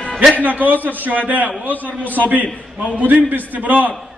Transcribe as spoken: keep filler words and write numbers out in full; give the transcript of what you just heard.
إحنا كأسر شهداء وأسر مصابين موجودين باستمرار.